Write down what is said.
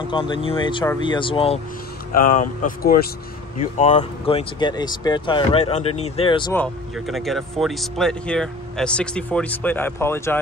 On the new HRV as well. Of course, you are going to get a spare tire right underneath there as well. You're gonna get a 40 split here, a 60-40 split, I apologize.